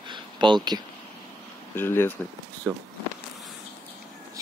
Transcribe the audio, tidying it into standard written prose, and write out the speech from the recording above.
Палки железные. Все.